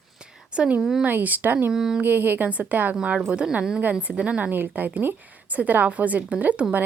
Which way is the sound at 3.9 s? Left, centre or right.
Right.